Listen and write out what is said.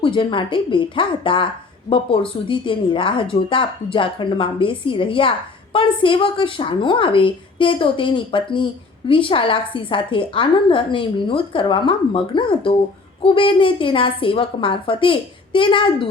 પૂજન માટે બેઠા હતા. બપોર સુધી તેની રાહ જોતા પૂજાખંડમાં બેસી રહ્યા, પણ સેવક શાનો આવે? તે તો તેની પત્ની વિશાલાક્ષી સાથે આનંદ અને વિનોદ કરવામાં મગ્ન હતો. કુબેરને તેના સેવક મારફતે તેના